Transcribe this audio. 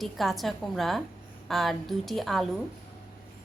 কাঁচা কুমড়া আর দুইটি আলু।